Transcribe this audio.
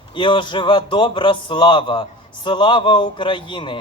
І оживе добра слава, слава України!